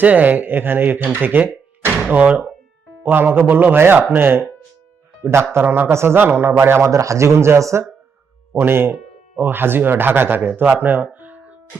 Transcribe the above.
এখান থেকে ও ও আমাকে বললো, ভাইয়া আপনি ডাক্তার ওনার কাছে যান, ওনার বাড়ি আমাদের হাজীগঞ্জে আছে, উনি ঢাকায় থাকে, তো আপনি।